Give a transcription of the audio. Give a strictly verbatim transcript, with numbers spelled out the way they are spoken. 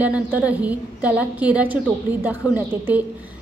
नंतरही त्याला केराची टोपली दाखवण्यात येते.